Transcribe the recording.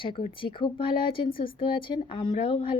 আশা করছি খুব ভালো আছেন, সুস্থ আছেন, আমরাও ভালো।